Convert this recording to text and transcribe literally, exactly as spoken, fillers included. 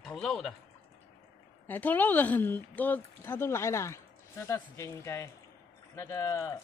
偷肉的。来偷肉的很多，他都来了。这段时间应该那个。